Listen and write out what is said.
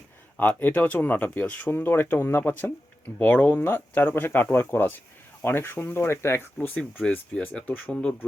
আর এটা হচ্ছে ওন্নাটা পিয়ার্স, সুন্দর একটা ওন্না পাচ্ছেন, বড় ওন্না, চারপাশে কাটওয়ার্ক করা আছে। অনেক সুন্দর একটা exclusive dress pears, এত সুন্দর।